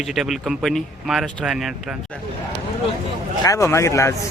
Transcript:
Vegetable company, Maharashtra Haryana trans. काय भाव मागितला आज?